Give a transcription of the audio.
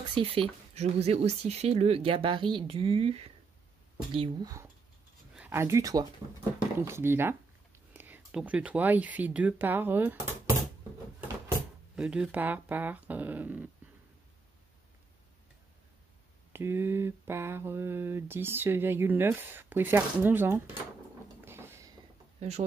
C'est fait. Je vous ai aussi fait le gabarit du... Il est où? Ah, du toit. Donc il est là. Donc le toit, il fait 2 par 2 par 2 par 10,9. Vous pouvez faire 11 ans. Hein. Je